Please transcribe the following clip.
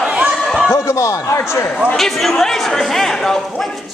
Pokemon. Archer. If you raise your hand, I'll point.